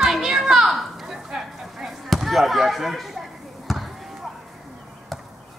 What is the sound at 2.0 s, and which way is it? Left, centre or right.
Speech, centre.